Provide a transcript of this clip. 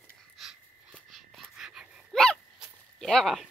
Yeah.